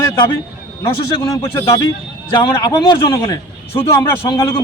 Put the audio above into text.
দাবি, নওশাদ শেখ উন্নয়ন পরিষদের দাবি যে আমরা আপামর জনগণের, শুধু আমরা সংখ্যালঘু।